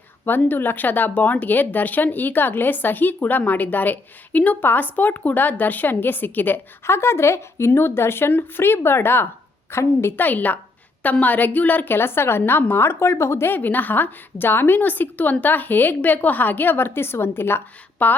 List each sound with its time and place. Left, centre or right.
0.3 s speech: left
6.8 s a woman's voice: left
10.2 s a woman's voice: left
13.5 s speech: left
18.0 s speech: left